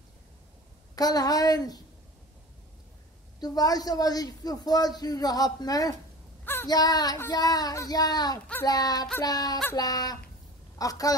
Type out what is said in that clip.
Karl-Heinz, du weißt doch, was ich für Vorzüge hab, ne? Ja, ja, ja, bla, bla, bla. Ach, Karl.